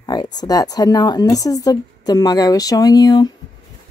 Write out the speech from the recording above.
All right, so that's heading out, and this is the mug I was showing you.